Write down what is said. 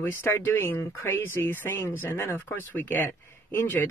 We start doing crazy things, and then of course we get injured.